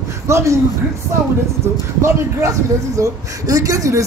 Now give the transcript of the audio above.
No be sand we dey see so, no be grass we dey see so. In case you dey.